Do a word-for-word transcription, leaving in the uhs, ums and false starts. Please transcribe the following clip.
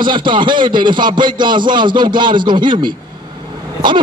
After I heard that if I break God's laws, no God is gonna hear me. I'm a